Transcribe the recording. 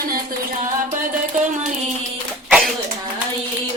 तुझ्या पदकमली तव ठाई.